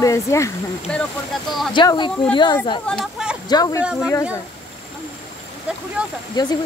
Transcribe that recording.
Decía. Pero porque a todos. Yo fui curiosa. Yo fui curiosa. ¿Usted es curiosa? Yo sí fui.